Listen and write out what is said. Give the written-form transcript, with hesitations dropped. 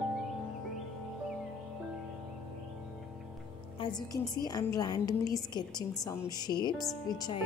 As you can see, I'm randomly sketching some shapes which I